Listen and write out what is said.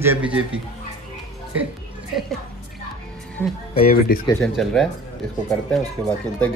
जय बीजेपी। ये भी डिस्कशन चल रहा है, इसको करते हैं, उसके बाद चलते हैं।